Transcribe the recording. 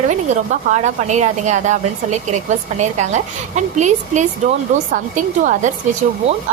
நீங்கள் ரொம்ப ஹார்டாக பண்ணிடாதீங்க அதை அப்படின்னு சொல்லி ரெக்வஸ்ட் பண்ணியிருக்காங்க. And please please don't do something to others which you won't.